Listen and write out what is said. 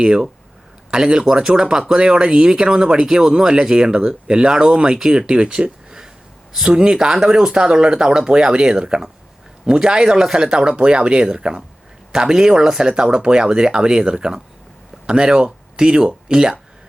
അല്ലെങ്കിൽ കുറച്ചുകൂടെ പക്വതയോടെ ജീവിക്കണമെന്ന് പഠിക്കുകയോ ഒന്നുമല്ല ചെയ്യേണ്ടത്. എല്ലായിടവും മൈക്ക് കെട്ടിവെച്ച് സുന്നി കാന്തപുരം ഉസ്താദുള്ളിടത്ത് അവിടെ പോയി അവരെ എതിർക്കണം, മുജാഹിദുള്ള സ്ഥലത്ത് അവിടെ പോയി അവരെ എതിർക്കണം, തബ്ലീഗുള്ള സ്ഥലത്ത് അവിടെ പോയി അവരെ എതിർക്കണം. അന്നേരമോ തീരുവോ? ഇല്ല.